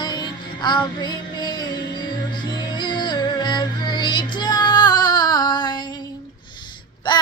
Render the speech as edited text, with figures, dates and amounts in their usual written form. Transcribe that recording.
I'll be meeting you here every time.